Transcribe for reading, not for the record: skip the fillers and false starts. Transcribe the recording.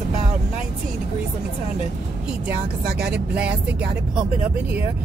About 19 degrees. Let me turn the heat down because I got it blasting, got it pumping up in here.